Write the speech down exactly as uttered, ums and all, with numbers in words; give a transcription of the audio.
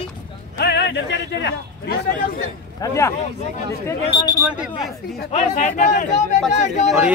और ये।